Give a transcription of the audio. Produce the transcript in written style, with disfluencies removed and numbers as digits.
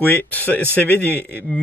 Qui, se vedi.